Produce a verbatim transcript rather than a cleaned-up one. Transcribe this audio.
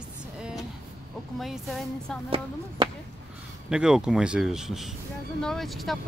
Biz e, okumayı seven insanlar olduğumuz için Ne kadar okumayı seviyorsunuz? Biraz da Norveç kitap.